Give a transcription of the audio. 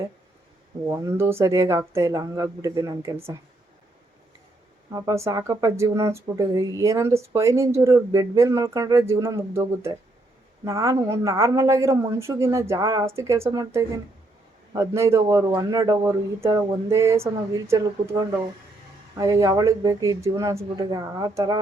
ಒಂದು ಸರಿಯಾಗಿ ಆಗ್ತಾಯಿಲ್ಲ, ಹಂಗಾಗ್ಬಿಟ್ಟಿದೆ ನನ್ನ ಕೆಲಸ. ಅಪ್ಪ ಸಾಕಪ್ಪ ಜೀವನ ಅನ್ಸ್ಬಿಟ್ಟಿದೆ. ಏನಂದರೆ ಸ್ಪೈನ್ ಇಂಜುರಿ ಅವ್ರು ಬೆಡ್ ಮೇಲೆ ಮಲ್ಕೊಂಡ್ರೆ ಜೀವನ ಮುಗ್ದೋಗುತ್ತೆ. ನಾನು ನಾರ್ಮಲಾಗಿರೋ ಮನುಷ್ಯಗಿನ್ನ ಜಾಸ್ತಿ ಕೆಲಸ ಮಾಡ್ತಾಯಿದ್ದೀನಿ. 15 ಅವರು, 12 ಅವರು ಈ ಥರ ಒಂದೇ ಸಮ ವೀಲ್ ಚೇರಲ್ಲಿ ಕೂತ್ಕೊಂಡು ಅಯ್ಯೋ ಯಾವಳಿಗೆ ಬೇಕು ಈ ಜೀವನ ಅನ್ಸ್ಬಿಟ್ಟಿದೆ ಆ ಥರ.